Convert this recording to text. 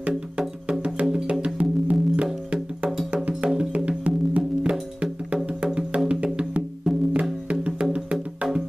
(no speech)